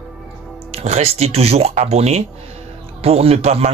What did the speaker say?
Restez toujours abonnés pour ne pas manquer.